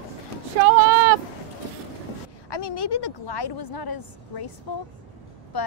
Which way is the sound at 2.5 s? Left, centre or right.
Left.